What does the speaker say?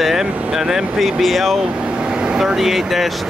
An MPBL 38-2.